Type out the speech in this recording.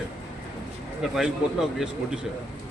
ఇక్కడ ట్రయల్ కోర్టులో కేసు కొట్టేశారు.